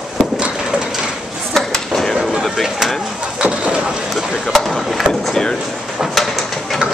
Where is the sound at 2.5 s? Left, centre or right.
Centre.